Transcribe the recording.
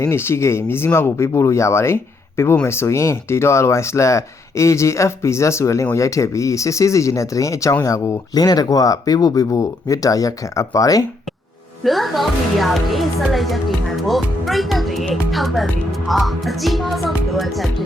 တင်းတွေရှိခဲ့ရင်မဇ္ဈိမကိုပေးပို့လို့ရပါတယ်။ပေးပို့မယ်ဆိုရင် t.ly/agfbz ဆိုတဲ့ link ကိုရိုက်ထည့်ပြီးစစ်ဆေးစေချင်တဲ့သတင်းအကြောင်းအရာကို link နဲ့တကွပေးပို့ပေးဖို့မေတ္တာရပ်ခံအပ်ပါတယ်။ လွတ်လပ်သောမီဒီယာအဖြစ်ဆက်လက်ရပ်တည်နိုင်ဖို့ပရိသတ်တွေရဲ့ထောက်ပံ့ပေးမှုဟာအကြီးမားဆုံးလိုအပ်ချက်ဖြစ်။